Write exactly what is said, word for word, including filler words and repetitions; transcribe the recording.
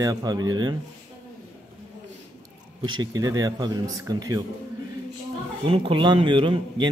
Yapabilirim. Bu şekilde de yapabilirim. Sıkıntı yok. Bunu kullanmıyorum.